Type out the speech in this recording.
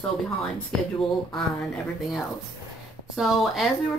So behind schedule on everything else. So as we were